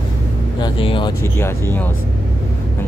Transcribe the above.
10127地下室。